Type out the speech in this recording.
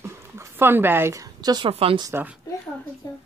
Fun bag, just for fun stuff.